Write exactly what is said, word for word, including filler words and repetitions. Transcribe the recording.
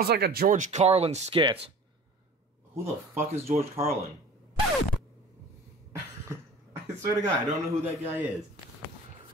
Like a George Carlin skit. Who the fuck is George Carlin? I swear to God, I don't know who that guy is.